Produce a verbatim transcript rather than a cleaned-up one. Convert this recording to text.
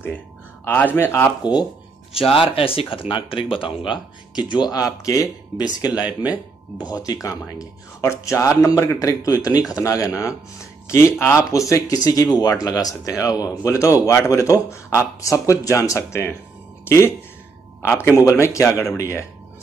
हैं। आज मैं आपको चार ऐसी खतरनाक ट्रिक बताऊंगा कि जो आपके बेसिकल लाइफ में बहुत ही काम आएंगे। और चार नंबर की ट्रिक तो इतनी खतरनाक है ना कि आप उससे किसी की भी वाट लगा सकते हैं। बोले तो वाट बोले तो आप सब कुछ जान सकते हैं कि आपके मोबाइल में क्या गड़बड़ी है।